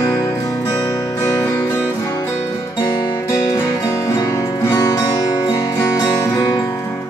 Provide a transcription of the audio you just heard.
(no speech)